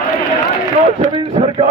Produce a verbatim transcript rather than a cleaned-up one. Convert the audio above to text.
जो जमीन सरकार।